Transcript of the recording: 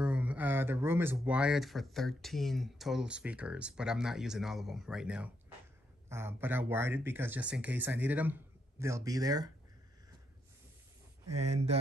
The room is wired for 13 total speakers, but I'm not using all of them right now. But I wired it because just in case I needed them, they'll be there. And